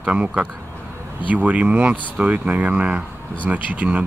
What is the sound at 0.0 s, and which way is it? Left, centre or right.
Speech, centre.